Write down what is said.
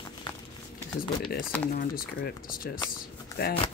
This is what it is. So nondescript. It's just that.